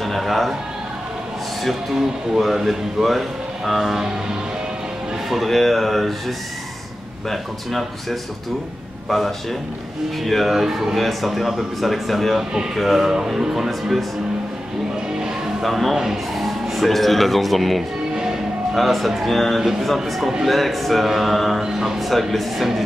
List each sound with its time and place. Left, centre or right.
0.0 s a man's voice: centre
2.0 s speech: centre
5.3 s speech: centre
10.2 s speech: centre
11.0 s speech: centre
13.1 s speech: centre
15.6 s speech: centre
18.1 s music: centre
18.8 s speech: centre